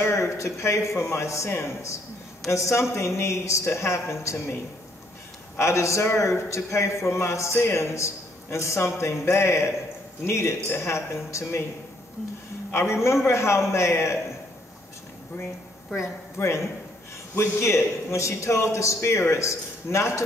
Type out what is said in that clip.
To pay for my sins, and something needs to happen to me. I deserve to pay for my sins, and something bad needed to happen to me. I remember how mad Bryn would get when she told the spirits not to